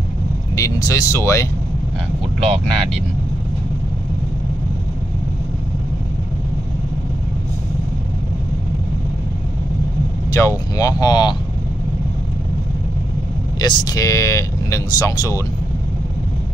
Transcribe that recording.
ดินสวยๆ ขุดลอกหน้าดิน เจ้าหัวฮอ SK 120